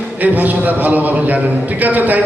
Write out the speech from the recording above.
এই ভাষাটা ভালোভাবে জানেন। ঠিক আছে, তাই।